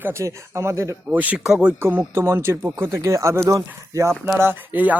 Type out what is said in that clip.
কাছে আমাদের ওই শিক্ষক ঐক্য মুক্ত মঞ্চের পক্ষ থেকে আবেদন যে আপনারা এই।